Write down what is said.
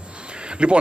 Λοιπόν,